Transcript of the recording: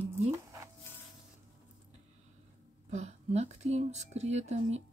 Viņi pa naktīm skriedami.